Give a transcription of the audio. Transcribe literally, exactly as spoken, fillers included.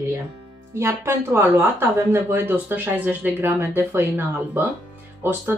Iar pentru aluat avem nevoie de o sută șaizeci de grame de făină albă, o sută.